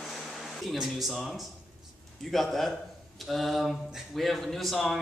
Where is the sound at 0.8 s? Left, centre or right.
Centre.